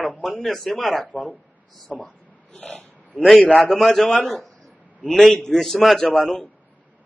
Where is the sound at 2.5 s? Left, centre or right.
Left.